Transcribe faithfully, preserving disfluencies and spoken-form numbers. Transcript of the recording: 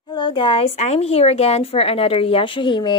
Hello guys, I'm here again for another Yashahime.